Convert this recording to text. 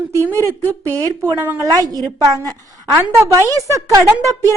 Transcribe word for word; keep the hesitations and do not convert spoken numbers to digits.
திமிருக்கு பேர் போனவங்களா இருப்பாங்க. அந்த வயசை கடந்த பிறகு.